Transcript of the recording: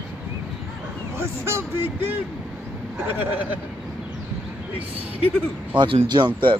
What's up, big dude? He's huge. Watch him jump that.